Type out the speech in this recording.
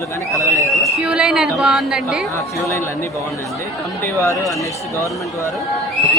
కానీ కలగలేదు. Queue line అది బాగుందండి. క్యూ లైన్లు అన్నీ బాగున్నాయండి. కమిటీ వారు, నెక్స్ట్ గవర్నమెంట్ వారు.